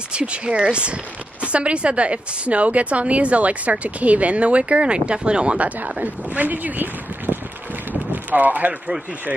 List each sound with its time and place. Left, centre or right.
0.1 s a woman's voice: right